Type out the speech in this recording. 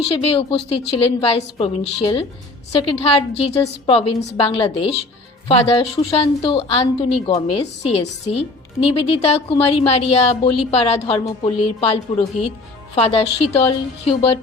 হিসেবে উপস্থিত ছিলেন Vice Provincial, Sacred Heart Jesus Province Bangladesh, Father Sushanta Antony Gomez CSC, Nivedita Kumari Maria Balipara ধর্মপল্লীর পাল পুরোহিত father Sheetal Hubert.